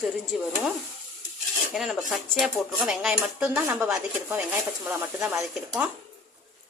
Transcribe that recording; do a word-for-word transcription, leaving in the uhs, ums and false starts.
தெரிஞ்சு வரும். ஏன்னா நம்ம பச்சையாக போட்டிருக்கோம். வெங்காயம் மட்டும்தான் நம்ம வதக்கியிருக்கோம். வெங்காயம் பச்சை மிளகா மட்டும்தான் வதக்கியிருக்கோம்.